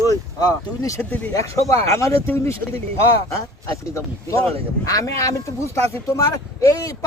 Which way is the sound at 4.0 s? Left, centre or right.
Left.